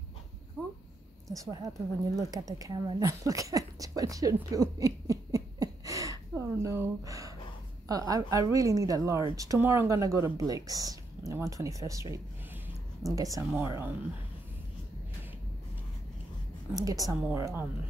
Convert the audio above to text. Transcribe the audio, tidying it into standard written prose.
Oh, that's what happens when you look at the camera and not look at what you're doing. Oh no. I really need a large. Tomorrow I'm gonna go to Blix on 125th Street and get some more.